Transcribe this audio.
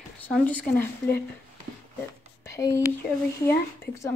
So I'm just gonna flip the page over here because I'm